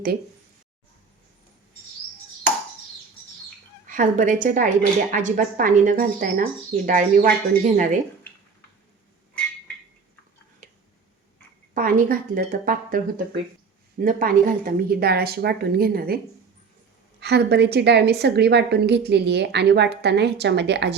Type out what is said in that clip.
ते हरभऱ्याच्या डाळीमध्ये अजिबात पाणी न घालताय ना ही डाळ मी वाटून घेणार आहे. पाणी घातलं तर पातळ होतं पीठ, न पाणी घालता मी ही डाळ अशी वाटून घेणार आहे. हरभऱ्याची डाळ मी सगळी वाटून घेतलेली आहे आणि वाटताना ह्याच्यामध्ये.